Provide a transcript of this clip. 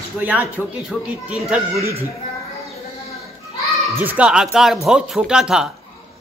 तो यहाँ छोटी छोटी तीन गुड़ी थी, जिसका आकार बहुत छोटा था।